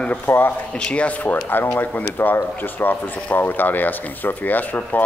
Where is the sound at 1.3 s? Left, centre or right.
Left.